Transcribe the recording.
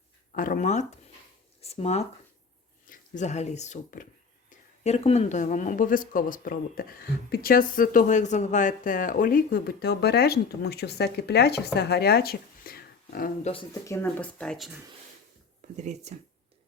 Аромат, смак взагалі супер. Я рекомендую вам обов'язково спробувати. Під час того, як заливаєте олійкою, будьте обережні, тому що все кипляче, все гаряче, досить таки небезпечно. Подивіться.